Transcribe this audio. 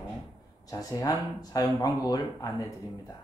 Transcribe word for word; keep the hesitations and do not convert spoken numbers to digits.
자세한 사용 방법을 안내 드립니다.